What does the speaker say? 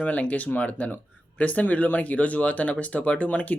లంకేష్ మాట్లాడుతున్నాను. ప్రస్తుతం వీడియోలో మనకి ఈరోజు వాతావరణ పరిస్థితితో పాటు మనకి.